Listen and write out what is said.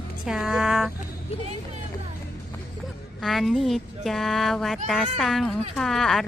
ชา อนิจจา วต สังขา